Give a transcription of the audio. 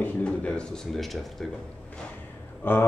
1984. godine.